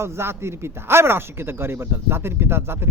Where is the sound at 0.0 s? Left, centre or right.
Right.